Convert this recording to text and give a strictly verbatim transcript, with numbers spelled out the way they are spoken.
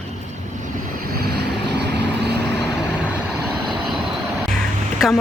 Камера.